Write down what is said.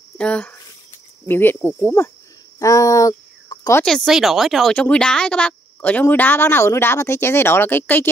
Biểu hiện của cúm à. Có trái dây đỏ ấy, ở trong núi đá ấy các bác. Ở trong núi đá, bác nào ở núi đá mà thấy trái dây đỏ là cái cây kia.